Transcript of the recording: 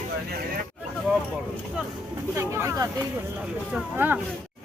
হ্যাঁ।